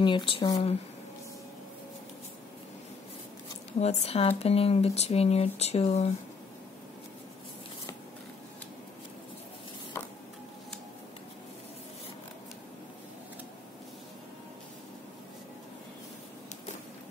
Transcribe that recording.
You two? What's happening between you two?